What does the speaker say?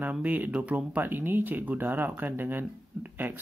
Ambil 24 ini, cikgu darabkan dengan X.